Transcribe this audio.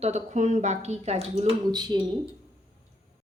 ততক্ষণ বাকি কাজগুলো গুছিয়ে নিই।